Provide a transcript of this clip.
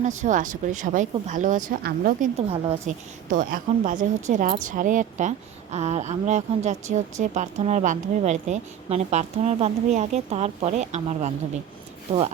আছো? আশা করি সবাই খুব ভালো আছো, আমরাও কিন্তু ভালো আছি। তো এখন বাজে হচ্ছে রাত 8:30, আর আমরা এখন যাচ্ছি হচ্ছে প্রার্থনার বান্ধবীর বাড়িতে। মানে প্রার্থনার বান্ধবী আগে, তারপরে আমার বান্ধবী। তো।